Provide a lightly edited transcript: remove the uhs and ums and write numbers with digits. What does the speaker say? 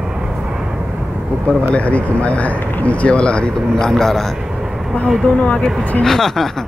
ऊपर वाले हरि की माया है, नीचे वाला हरि तो गुणगान गा रहा है। वाह, दोनों आगे पीछे हैं।